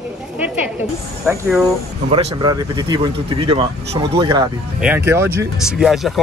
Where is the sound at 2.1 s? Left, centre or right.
Centre.